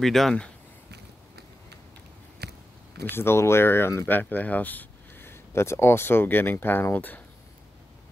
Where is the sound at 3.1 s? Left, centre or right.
Left.